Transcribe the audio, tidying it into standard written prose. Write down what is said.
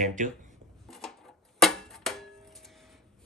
Trước.